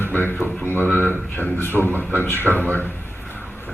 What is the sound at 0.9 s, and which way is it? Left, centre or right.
Speech, left.